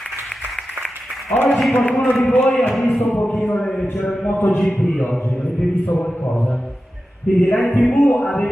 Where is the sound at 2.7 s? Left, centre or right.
Centre.